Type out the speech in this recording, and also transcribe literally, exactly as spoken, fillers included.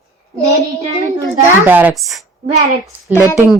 They returned to the barracks, barracks, letting.